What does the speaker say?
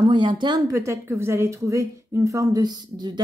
À moyen terme, peut-être que vous allez trouver une forme